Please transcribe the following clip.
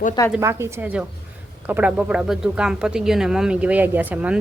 પોતા જ બાકી છે. જો કપડાં બપડા બધું કામ પતી ગયું ને મમ્મી વયા ગયા છે.